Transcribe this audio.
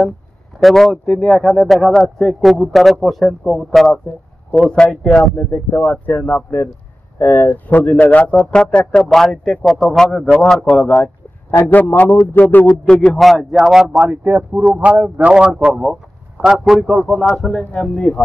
এবং তিনি এখানে দেখা যাচ্ছে কবুতরও পোষেন, কবুতর আছে। ও সাইডে আপনি দেখতে পাচ্ছেন আপনার সজিনা গাছ। অর্থাৎ একটা বাড়িতে কতভাবে ব্যবহার করা যায়। একজন মানুষ যদি উদ্যোগী হয় যে আমার বাড়িতে পুরোভাবে ব্যবহার করব, তার পরিকল্পনা আসলে এমনি হয়।